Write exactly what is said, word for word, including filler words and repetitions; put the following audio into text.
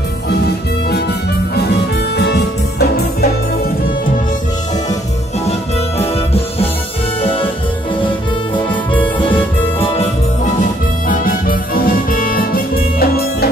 (no speech)